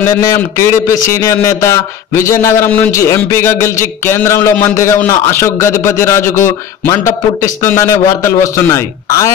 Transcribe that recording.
నిర్ణయం TDP senior నేత, విజయనగరం నుంచి ఎంపీగా గెలిచి కేంద్రంలో మంత్రిగా ఉన్న అశోక్ గజపతి రాజుకు మంట పుట్టిస్తుందనే వార్తలు వస్తున్నాయి. ఆయన